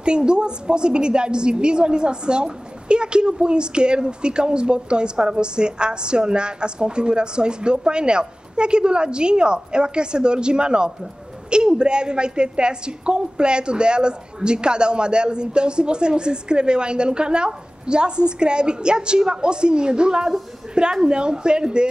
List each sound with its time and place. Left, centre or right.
0.0 s a woman's voice: right